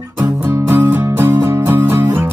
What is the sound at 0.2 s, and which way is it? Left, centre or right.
Music, right.